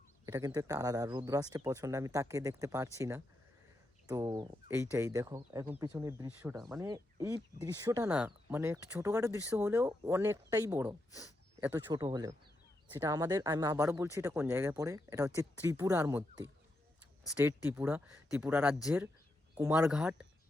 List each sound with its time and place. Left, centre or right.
0.3 s speech: centre
17.3 s speech: centre